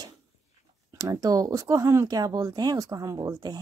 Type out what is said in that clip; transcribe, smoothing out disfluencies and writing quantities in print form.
तो उसको हम क्या बोलते हैं? उसको हम बोलते हैं।